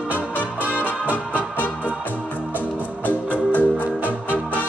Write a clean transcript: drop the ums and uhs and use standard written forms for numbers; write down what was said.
(no speech)